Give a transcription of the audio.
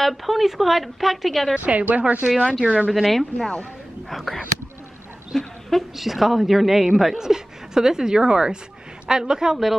Pony Squad back together. Okay, what horse are you on? Do you remember the name? No. Oh, crap. She's calling your name, but so this is your horse. And look how little.